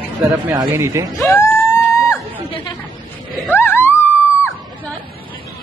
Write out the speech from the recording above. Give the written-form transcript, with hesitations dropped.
तरफ में आ गए नीचे।